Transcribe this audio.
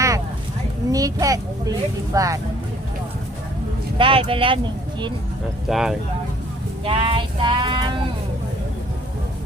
าก นี่แค่40 บาท ได้ไปแล้วหนึ่งชิ้น อ่ะจ่าย จ่ายตังค์